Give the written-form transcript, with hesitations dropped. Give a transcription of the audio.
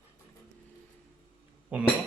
Bunu.